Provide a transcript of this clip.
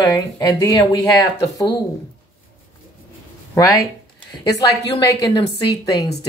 And then we have the Fool, right? It's like you making them see things.